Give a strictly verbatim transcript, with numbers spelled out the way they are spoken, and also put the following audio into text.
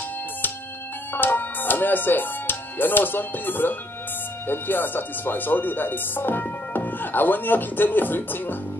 I mean I say, you know some people, them can't satisfy, so I do it like this. I want you to tell me everything.